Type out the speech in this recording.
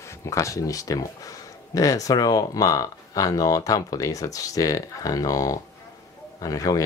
昔にしても。で、それをまあ担保で印刷して表現。